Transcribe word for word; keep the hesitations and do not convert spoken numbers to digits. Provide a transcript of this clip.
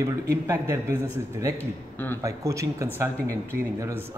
Able to impact their businesses directly mm. by coaching, consulting and training. That was